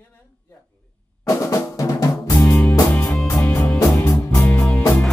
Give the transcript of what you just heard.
Yeah.